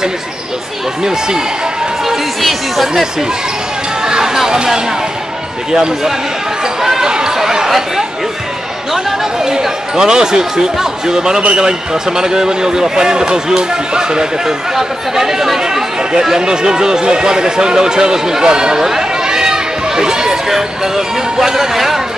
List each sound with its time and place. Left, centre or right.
2.0 s speech: centre
4.0 s a sound: right
6.8 s a sound: centre
7.1 s chatter: right
7.3 s chatter: centre
9.4 s speech: right
14.8 s speech: centre
18.8 s chatter: centre
20.4 s speech: centre